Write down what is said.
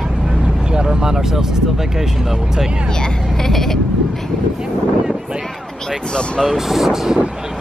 We got to remind ourselves it's still vacation though. We'll take it. Yeah. Make the most.